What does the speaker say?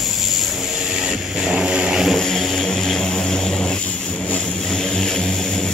(no speech)